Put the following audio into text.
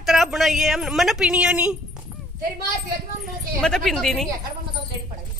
तरह बनाई है, मन्ने पीनी है नहीं। तेरी माँ पिएगी, मैं तो पींदी नहीं।